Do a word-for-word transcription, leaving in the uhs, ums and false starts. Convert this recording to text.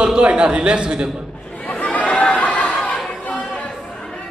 কয় না রিল্যাক্স হইতে পারে।